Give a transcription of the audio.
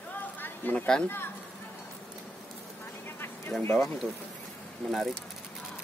menekan, yang bawah untuk menarik.